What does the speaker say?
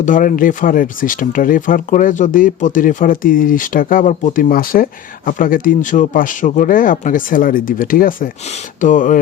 ধরেন রেফারের সিস্টেমটা, রেফার করে যদি প্রতি রেফারে 30 টাকা, আবার প্রতি মাসে আপনাকে 300-500 করে আপনাকে স্যালারি দিবে, ঠিক আছে। তো।